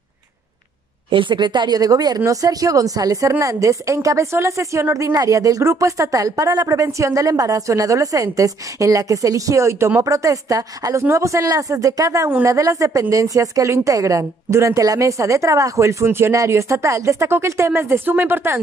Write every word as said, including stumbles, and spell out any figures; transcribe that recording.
El secretario de Gobierno, Sergio González Hernández, encabezó la sesión ordinaria del Grupo Estatal para la Prevención del Embarazo en Adolescentes, en la que se eligió y tomó protesta a los nuevos enlaces de cada una de las dependencias que lo integran. Durante la mesa de trabajo, el funcionario estatal destacó que el tema es de suma importancia.